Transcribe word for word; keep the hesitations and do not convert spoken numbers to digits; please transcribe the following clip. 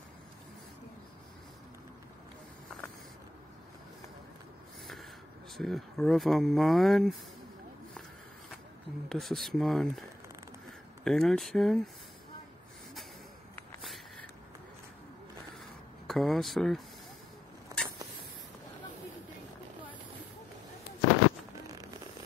The River Main. Und das ist mein Engelchen. Castle.